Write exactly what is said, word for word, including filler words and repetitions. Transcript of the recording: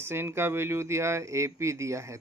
N का value दिया है, ए पी दिया है।